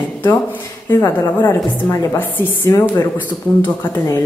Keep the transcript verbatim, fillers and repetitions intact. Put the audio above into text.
E vado a lavorare queste maglie bassissime, ovvero questo punto a catenella.